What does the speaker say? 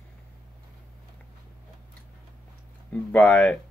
But